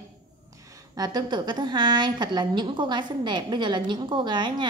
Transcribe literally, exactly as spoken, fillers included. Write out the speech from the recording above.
À, tương tự cái thứ hai, thật là những cô gái xinh đẹp, bây giờ là những cô gái nha.